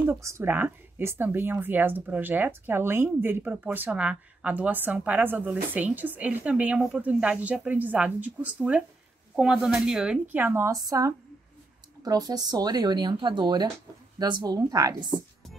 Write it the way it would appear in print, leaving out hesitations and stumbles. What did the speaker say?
A costurar. Esse também é um viés do projeto, que além dele proporcionar a doação para as adolescentes, ele também é uma oportunidade de aprendizado de costura com a dona Liane, que é a nossa professora e orientadora das voluntárias.